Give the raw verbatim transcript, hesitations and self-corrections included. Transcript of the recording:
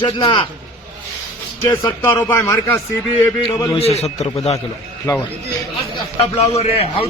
ला सत्तर रुपये मार्का C B A B double. दोनशे सत्तर रुपये दहा kilo flower. Flower आहे.